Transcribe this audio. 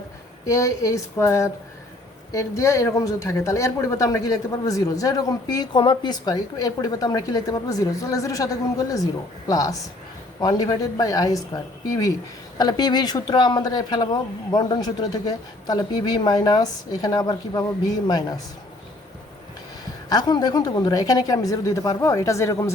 A A square এর দিয়ে এরকম যদি থাকে, তাহলে এর পরিবর্তে আমরা কি লিখতে পারবো? জিরো। যেরকম পি কমা পি স্কোয়ার, এর পরিবর্তে আমরা কি লিখতে পারবো? জিরো। তাহলে জিরোর সাথে গুণ করলে zero plus one divided by I square PV। তাহলে পিভি সূত্র আমাদের ফেলাবো বন্টন সূত্র থেকে। তাহলে পিভি মাইনাস, এখানে আবার কি পাবো? V minus. এখন দেখুন তো বন্ধুরা, এখানে কি আমি জিরো দিতে পারবো? এটা যেরকম।